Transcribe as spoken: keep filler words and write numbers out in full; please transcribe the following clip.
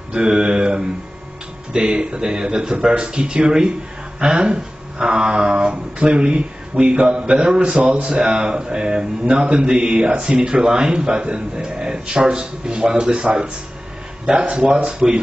The, the, the, the Tversky theory, and uh, clearly we got better results, uh, um, not in the asymmetry line, but in the charge in one of the sites. That's what we